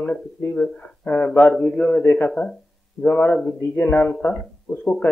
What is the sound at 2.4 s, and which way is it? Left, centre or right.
Speech, left.